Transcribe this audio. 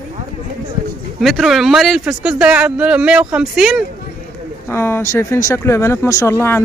متر. امال الفسكوز ده 150. شايفين شكله يا بنات ما شاء الله.